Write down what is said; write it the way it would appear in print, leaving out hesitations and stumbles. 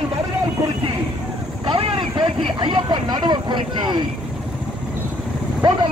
Marugal குறிச்சி, கரையணி பேச்சி Ayyappan நடுவ குறிச்சி.